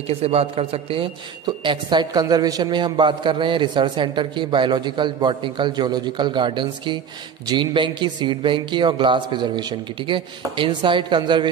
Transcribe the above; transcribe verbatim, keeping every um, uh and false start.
तरीके से बात कर सकते हैं। तो एक्साइट कंजर्वेशन में हम बात कर रहे हैं रिसर्च सेंटर की, biological, botanical, zoological gardens की, जीन बैंक की, सीड बैंक की और ग्लास प्रिजर्वेशन की, ठीक है। Insight conservation.